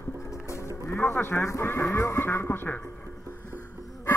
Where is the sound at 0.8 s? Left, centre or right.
Left.